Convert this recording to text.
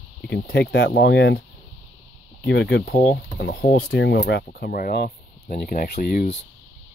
You can take that long end, give it a good pull, and the whole steering wheel wrap will come right off. Then you can actually use